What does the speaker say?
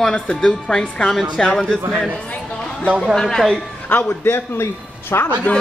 Want us to do pranks, comment challenges, man. Don't hesitate. I would definitely try to do.